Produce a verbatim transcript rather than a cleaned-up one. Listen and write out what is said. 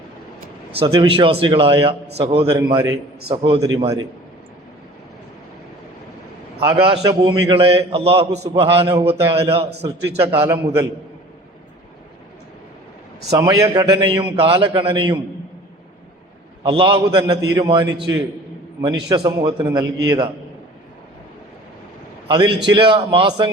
സത്യവിശ്വാസികളായ സഹോദരന്മാരെ, സഹോദരിമാരെ, ആകാശഭൂമികളെ അള്ളാഹു സുബ്ഹാനഹു വതആല സൃഷ്ടിച്ച കാലം മുതൽ സമയഘടനയും കാലഗണനയും അള്ളാഹു തന്നെ തീരുമാനിച്ച് മനുഷ്യ സമൂഹത്തിന് നൽകിയതാണ്. അതിൽ ചില മാസങ്ങൾ.